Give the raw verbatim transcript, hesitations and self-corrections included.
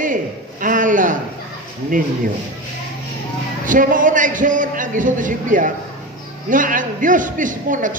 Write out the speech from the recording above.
Alang ninyo. So mao na, igsoon, ang gisulti sa Biblia nga ang Dios mismo.